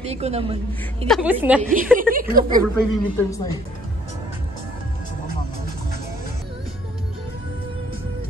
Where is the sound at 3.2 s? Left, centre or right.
Centre.